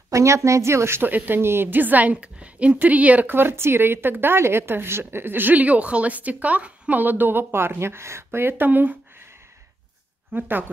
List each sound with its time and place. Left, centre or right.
0.1 s a woman's voice: right
10.3 s a woman's voice: right